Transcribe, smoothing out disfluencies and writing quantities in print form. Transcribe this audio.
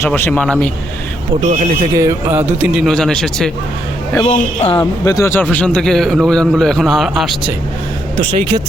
পাশাপাশি মানামি, পটুয়াখালী থেকে 2-3টি নৌযান এসেছে এবং বেতুয়া চরফ্যাশন থেকে নৌযানগুলো এখন আসছে। তো সেই ক্ষেত্রে।